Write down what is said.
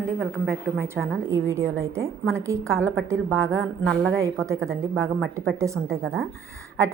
అండి, welcome back to my channel. ఈ వీడియోలో అయితే మనకి కాళ్ళ పట్టీలు బాగా నల్లగా అయిపోతాయి కదండి, బాగా మట్టి పట్టేసి ఉంటాయి కదా.